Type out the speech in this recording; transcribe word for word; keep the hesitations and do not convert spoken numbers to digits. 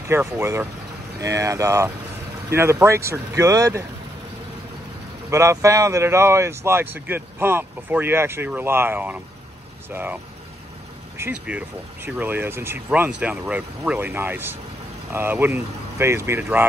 Careful with her. And, uh, you know, the brakes are good, but I found that it always likes a good pump before you actually rely on them. So she's beautiful. She really is. And she runs down the road really nice. Uh, wouldn't faze me to drive.